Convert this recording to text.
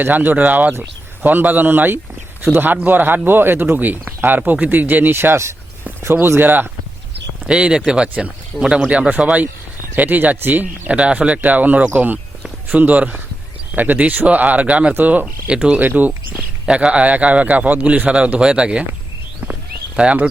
যানজটের আওয়াজ, হর্ন বাজানো নাই, শুধু হাঁটবো আর হাঁটবো এতটুকুই। আর প্রকৃতির যে নিঃশ্বাস, সবুজ ঘেরা, এই দেখতে পাচ্ছেন। মোটামুটি আমরা সবাই হেঁটেই যাচ্ছি। এটা আসলে একটা অন্যরকম সুন্দর একটা দৃশ্য। আর গ্রামের তো একটু একটু একা একা একা পথগুলি সাধারণত হয়ে থাকে, তাই আমরা।